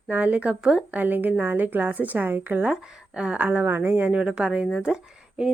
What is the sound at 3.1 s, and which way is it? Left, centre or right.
Speech, centre.